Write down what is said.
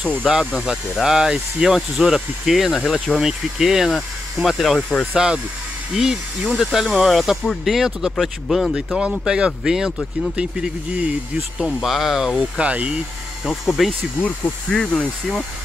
Soldado nas laterais, e é uma tesoura pequena, relativamente pequena, com material reforçado. E um detalhe maior, ela está por dentro da platibanda, então ela não pega vento aqui, não tem perigo de estombar ou cair. Então ficou bem seguro, ficou firme lá em cima.